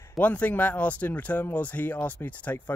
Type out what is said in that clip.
One thing Matt asked in return was he asked me to take